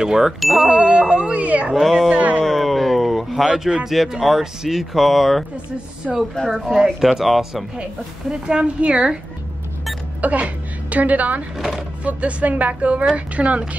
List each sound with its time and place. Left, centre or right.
0.0 s speech: centre
0.7 s speech: right
1.4 s a woman's voice: right
1.7 s speech: centre
2.1 s a woman's voice: right
2.4 s a sound: centre
3.8 s speech: centre
8.3 s speech: right
10.2 s a woman's voice: right
11.5 s speech: centre
12.0 s a woman's voice: right